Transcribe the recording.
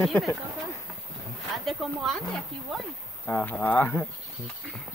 Sí, me toca. Ande como ande, aquí voy. Ajá.